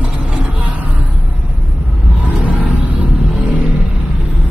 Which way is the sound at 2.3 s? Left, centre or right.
Right.